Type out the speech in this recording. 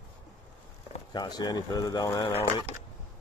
Can't see any further down there now, mate.